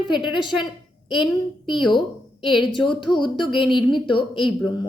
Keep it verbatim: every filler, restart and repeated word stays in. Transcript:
Federation NPO এর যৌথ উদ্যোগে নির্মিত এই ব্রহ্ম।